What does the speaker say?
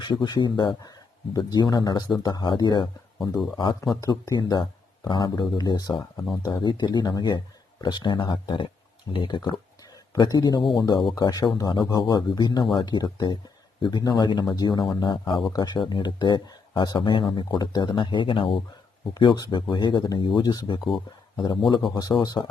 ಖುಷಿ ಖುಷಿಯಿಂದ ಜೀವನ ನಡೆಸಿದಂಥ ಹಾದಿಯ ಒಂದು ಆತ್ಮತೃಪ್ತಿಯಿಂದ ಪ್ರಾಣ ಬಿಡೋದು ಲೇಸ ಅನ್ನುವಂಥ ರೀತಿಯಲ್ಲಿ ನಮಗೆ ಪ್ರಶ್ನೆಯನ್ನು ಹಾಕ್ತಾರೆ ಲೇಖಕರು. ಪ್ರತಿದಿನವೂ ಒಂದು ಅವಕಾಶ, ಒಂದು ಅನುಭವ ವಿಭಿನ್ನವಾಗಿ ಇರುತ್ತೆ. ವಿಭಿನ್ನವಾಗಿ ನಮ್ಮ ಜೀವನವನ್ನು ಆ ಅವಕಾಶ ನೀಡುತ್ತೆ, ಆ ಸಮಯ ನಮಗೆ ಕೊಡುತ್ತೆ. ಅದನ್ನು ಹೇಗೆ ನಾವು ಉಪಯೋಗಿಸ್ಬೇಕು, ಹೇಗೆ ಅದನ್ನು ಯೋಜಿಸಬೇಕು, ಅದರ ಮೂಲಕ ಹೊಸ ಹೊಸ.